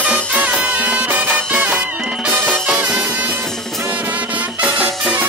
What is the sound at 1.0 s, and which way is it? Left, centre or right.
Music, right.